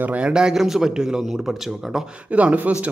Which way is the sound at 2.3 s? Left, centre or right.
Right.